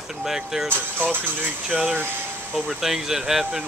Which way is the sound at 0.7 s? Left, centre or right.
Left.